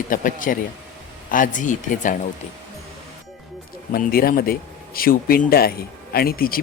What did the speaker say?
तपश्चर्या आजही इथे जाणवते. मंदिरामध्ये शिवपिंड आहे आणि तिची.